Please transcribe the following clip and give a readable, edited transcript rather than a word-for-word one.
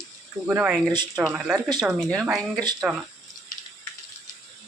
കുക്കുവിന് ഭയങ്കര ഇഷ്ടമാണ്, എല്ലാവർക്കും ഇഷ്ടമാണ്. മിന്നുവിന് ഭയങ്കര ഇഷ്ടമാണ്.